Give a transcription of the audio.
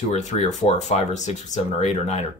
2 or 3 or 4 or 5 or 6 or 7 or 8 or 9 or